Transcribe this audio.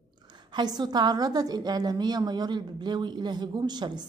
حيث تعرضت الإعلامية ميار الببلاوي إلى هجوم شرس.